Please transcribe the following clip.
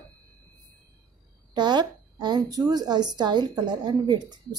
Tap and choose a style, colour and width.